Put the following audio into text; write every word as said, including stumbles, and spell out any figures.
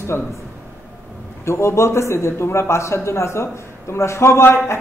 Stall দিছে। তো ও বলতেছে যে তোমরা পাঁচ সাতজন আছো, তোমরা সবাই।